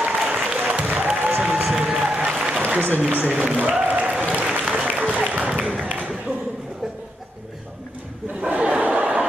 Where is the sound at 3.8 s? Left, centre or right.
Right.